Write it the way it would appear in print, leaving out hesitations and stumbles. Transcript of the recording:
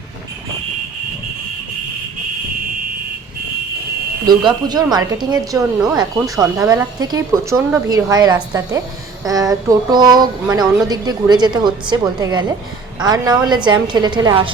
দুর্গাপুজোর মার্কেটিংয়ের জন্য এখন সন্ধ্যাবেলার থেকেই প্রচণ্ড ভিড় হয় রাস্তাতে। টোটো মানে অন্য দিক দিয়ে ঘুরে যেতে হচ্ছে বলতে গেলে, আর না হলে জ্যাম ঠেলে ঠেলে আসা।